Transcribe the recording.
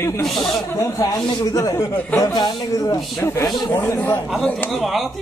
දැන් ෆෑන් එක විතරයි. දැන් ෆෑන් එක විතරයි. දැන් ෆෑන් එක අර දොර වහලා.